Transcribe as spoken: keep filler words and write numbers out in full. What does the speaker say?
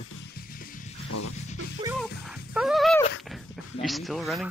Hold on. Ah! You're still running?